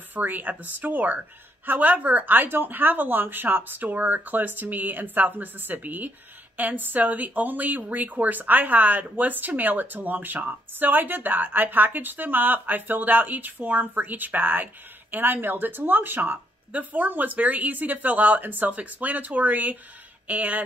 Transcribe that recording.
Free at the store. However, I don't have a Longchamp store close to me in South Mississippi. And so the only recourse I had was to mail it to Longchamp. So I did that. I packaged them up. I filled out each form for each bag, and I mailed it to Longchamp. The form was very easy to fill out and self-explanatory. And